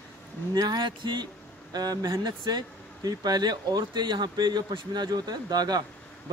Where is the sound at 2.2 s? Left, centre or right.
Right.